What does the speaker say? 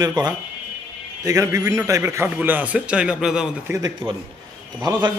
করা। তো এখানে বিভিন্ন টাইপের খাটগুলো আছে, চাইলে আপনারা আমাদের থেকে দেখতে পারেন। তো ভালো থাকবেন।